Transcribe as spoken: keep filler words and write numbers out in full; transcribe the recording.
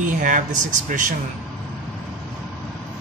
We have this expression.